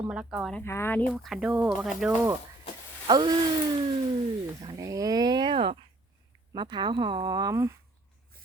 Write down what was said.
มะละกอนะคะ นี่อะโวคาโดอะโวคาโด เออมาแล้ว มะพร้าวหอม